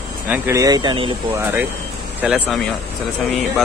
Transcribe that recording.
ഞാൻ കിളിയായിട്ടാണ് ഇതിൽ പോകാറ്. ചില സമയം.